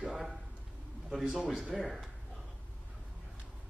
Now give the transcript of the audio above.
God, but He's always there.